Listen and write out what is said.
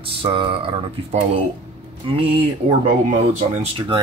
I don't know if you follow me or Bubble Modes on Instagram.